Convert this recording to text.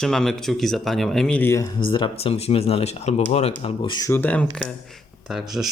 Trzymamy kciuki za panią Emilię. W zdrapce musimy znaleźć albo worek, albo siódemkę. Także